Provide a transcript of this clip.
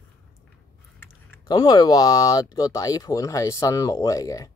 咁佢話個底盤係新模嚟嘅。